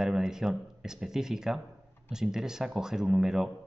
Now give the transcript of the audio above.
Dar una dirección específica, nos interesa coger un número.